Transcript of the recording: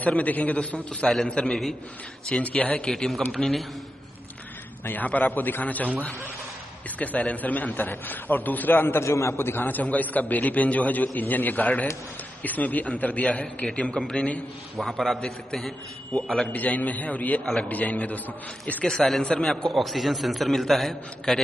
में देखेंगे दोस्तों तो साइलेंसर में भी चेंज किया है KTM company ने। मैं यहाँ पर आपको दिखाना चाहूँगा, इसके साइलेंसर में अंतर है। और दूसरा अंतर जो मैं आपको दिखाना चाहूँगा, इसका बेली पेन जो है, जो इंजन ये गार्ड है, इसमें भी अंतर दिया है KTM company ने। वहाँ पर आप देख सकते हैं वो अलग डिजाइन में है और ये अलग डिजाइन में है दोस्तों। इसके साइलेंसर में आपको ऑक्सीजन सेंसर मिलता है।